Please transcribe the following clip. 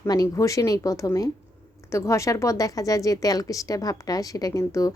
মানে ঘষে নেই প্রথমে। তো ঘষার পর দেখা যায় যে তেলকিসটা ভাবটা সেটা কিন্তু